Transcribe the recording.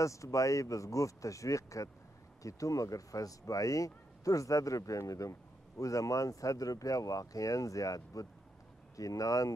First بایی. بس گفت، تشویق کرد که تو مگر first بایی، تو 100 روپیه میدم. او زمان 100 روپیه واقعا زیاد بود که نان.